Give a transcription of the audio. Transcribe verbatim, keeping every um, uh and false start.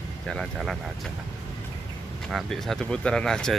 Jalan-jalan aja. Nanti satu putaran aja.